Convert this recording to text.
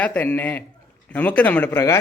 തന്നെ നമുക്ക് നമ്മുടെ പ്രകാശ.